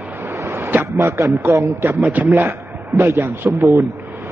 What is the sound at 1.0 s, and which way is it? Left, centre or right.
Speech, right.